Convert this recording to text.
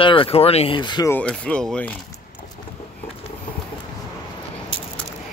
Started recording, it flew away.